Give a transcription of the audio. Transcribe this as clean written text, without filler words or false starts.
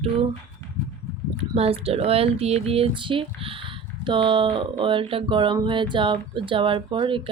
একটু mustard oil দিয়ে দিয়েছি। তো অয়েলটা গরম হয়ে যাওয়ার পর।